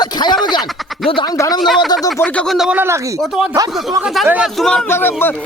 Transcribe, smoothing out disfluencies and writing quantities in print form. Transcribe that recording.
খাই আমি কেন? যে ধান ধান নেবো তো পরীক্ষা করে নেবো না নাকি? ও তোমার ধান, তোমাকে ধান। এই, তোমার।